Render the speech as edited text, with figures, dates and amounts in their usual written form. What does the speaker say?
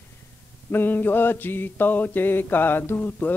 Nâng giữa chỉ tao chế cả thu.